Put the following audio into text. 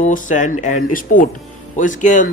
Sand and sport. और इसके